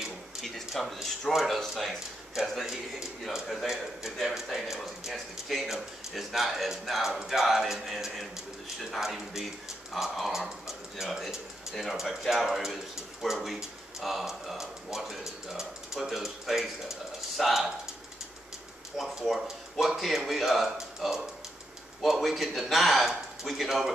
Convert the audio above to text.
He just come to destroy those things because everything that was against the kingdom is not of God and should not even be on our, in our vocabulary. It's where we want to put those things aside. Point 4: what we can deny, we can overcome.